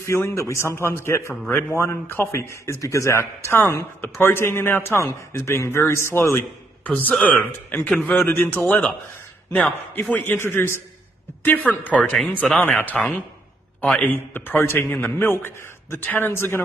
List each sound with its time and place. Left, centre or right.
0.0 s speech: left
5.0 s speech: left
6.8 s a man's voice: left
8.1 s a man's voice: left
10.1 s speech: left
11.4 s a man's voice: left
14.0 s a man's voice: left